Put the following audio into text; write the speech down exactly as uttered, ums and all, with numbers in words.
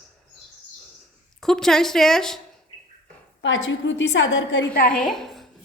खूप छान श्रेयश. पाचवी कृती सादर करीत आहे.